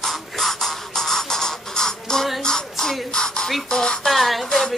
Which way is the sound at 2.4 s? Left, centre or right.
Centre.